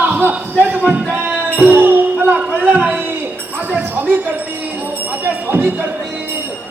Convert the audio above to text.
तेच म्हणते, मला कळलं नाही. माझे स्वामी करतील, माझे स्वामी करतील.